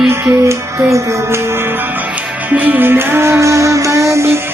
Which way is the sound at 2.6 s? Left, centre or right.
Right.